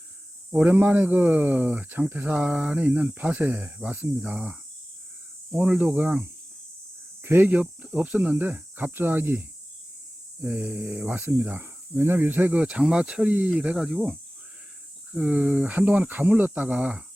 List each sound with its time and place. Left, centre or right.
0.6 s speech: right
7.5 s speech: right
10.4 s speech: right
13.8 s speech: centre
15.2 s speech: right